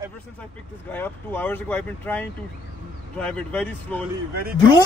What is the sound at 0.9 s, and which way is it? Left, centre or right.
Speech, centre.